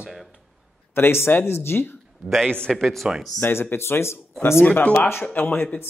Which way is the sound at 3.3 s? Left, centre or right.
Left.